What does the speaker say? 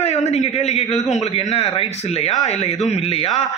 வந்து நீங்கள் கேள்வி கேட்கறதுக்கு உங்களுக்கு என்ன ரைட்ஸ் இல்லையா, இல்லை எதுவும் இல்லையா?